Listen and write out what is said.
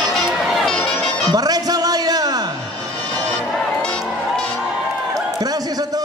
Barrets en l'aire! Gràcies a tots.